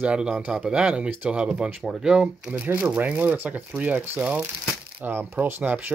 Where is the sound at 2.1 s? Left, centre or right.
Centre.